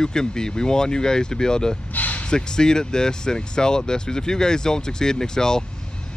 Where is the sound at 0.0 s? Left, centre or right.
Centre.